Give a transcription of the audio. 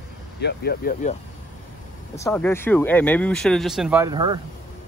Yep. It's all good. Shoot. Hey, maybe we should have just invited her.